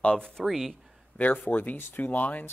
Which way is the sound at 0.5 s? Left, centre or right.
Centre.